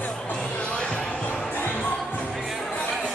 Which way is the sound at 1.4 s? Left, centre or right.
Left.